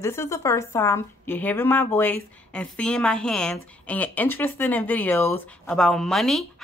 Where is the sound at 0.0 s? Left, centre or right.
Centre.